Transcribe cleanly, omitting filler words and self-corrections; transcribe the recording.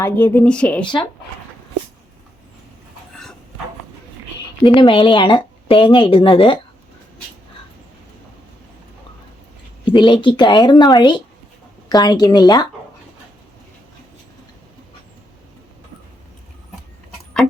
ആകിയതിന് ശേഷം ഇതിന്റെ മേലെയാണ് തേങ്ങ ഇടുന്നത്. ഇതിലേക്ക് കയറുന്ന വഴി കാണിക്കുന്നില്ല. ആ.